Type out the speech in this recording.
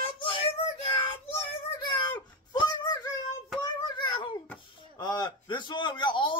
Flavor down, flavor down, flavor down, flavor down. This one, we got all